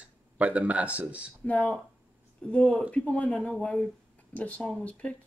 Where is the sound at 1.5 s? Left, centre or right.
Left.